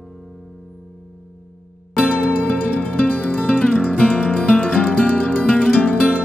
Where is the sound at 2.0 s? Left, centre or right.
Left.